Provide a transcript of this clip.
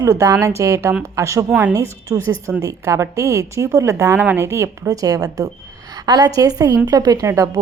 దానం చేయటం అశుభం అని సూచిస్తుంది. కాబట్టి చీపుర్లు దానం అనేది ఎప్పుడూ చేయవద్దు. అలా చేస్తే ఇంట్లో పెట్టిన డబ్బు.